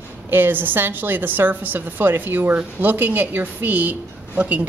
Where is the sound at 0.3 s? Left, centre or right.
Right.